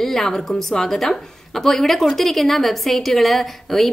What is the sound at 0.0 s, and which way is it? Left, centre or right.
A woman's voice, centre.